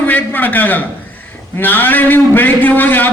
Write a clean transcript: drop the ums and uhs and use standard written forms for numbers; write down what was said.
Wait ಮಾಡೋಕ್ಕಾಗಲ್ಲ. ನಾಳೆ ನೀವು ಬೆಳಿಗ್ಗೆ ಹೋಗಿ.